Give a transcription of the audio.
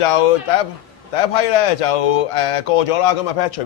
就第一批咧就過咗啦，咁啊 Patrick。